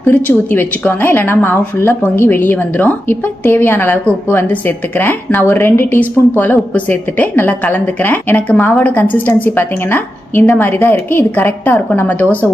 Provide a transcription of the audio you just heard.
பிரிச்சு ஊற்றி வச்சுக்கோங்க, இல்லைன்னா மாவு ஃபுல்லாக பொங்கி வெளியே வந்துடும். இப்போ தேவையான அளவுக்கு உப்பு வந்து சேர்த்துக்கிறேன். நான் ஒரு 2 டீஸ்பூன் போல உப்பு சேர்த்துட்டு நல்லா கலந்துக்கிறேன். எனக்கு மாவோட கன்சிஸ்டன்சி பார்த்தீங்கன்னா இந்த மாதிரி தான் இருக்கு. இது கரெக்டாக இருக்கும் நம்ம தோசை.